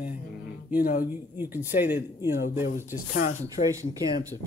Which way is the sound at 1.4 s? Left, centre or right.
Centre.